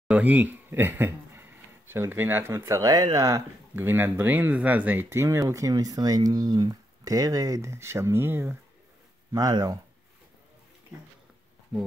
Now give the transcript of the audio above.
אלוהי של גבינת מוצרלה, גבינת ברינזה, זיתים ירוקים ישראלים, תרד, שמיר, מה לא. כן.